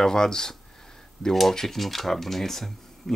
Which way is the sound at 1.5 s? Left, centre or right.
Centre.